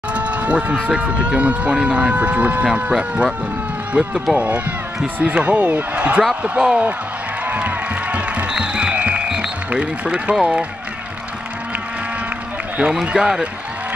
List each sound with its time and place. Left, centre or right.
0.1 s speech: right
7.4 s music: right
9.7 s speech: right
12.7 s speech: centre